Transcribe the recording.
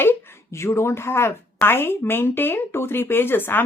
You don't have. I maintain 2-3 pages. I'm